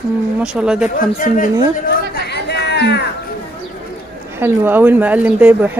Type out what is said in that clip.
ما شاء الله ده ب50 جنيه. حلو قوي المقلم ده، يبقى.